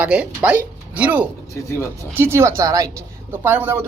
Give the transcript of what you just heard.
লাগে ভাই জিরো চিচি বাচ্চা, চিচি বাচ্চা, রাইট। তো পায়ের মধ্যে আবার।